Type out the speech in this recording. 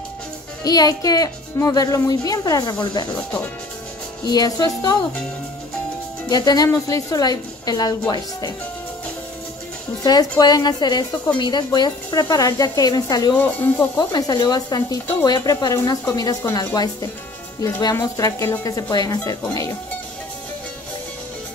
Y hay que moverlo muy bien para revolverlo todo. Y eso es todo. Ya tenemos listo el alguaiste. Ustedes pueden hacer esto, comidas. Voy a preparar, ya que me salió un poco, me salió bastantito. Voy a preparar unas comidas con alguaiste. Y les voy a mostrar qué es lo que se pueden hacer con ello.